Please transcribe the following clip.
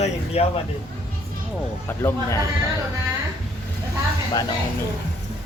อย่างเดียวบัดนี้ โอ้ พัดลมใหญ่พี่น้องเอ้ย บ้านน้องมินนี่